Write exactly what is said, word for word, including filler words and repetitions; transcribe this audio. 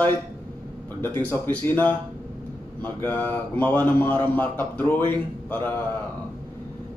Pagdating sa opisina, mag uh, gumawa ng mga markup drawing para.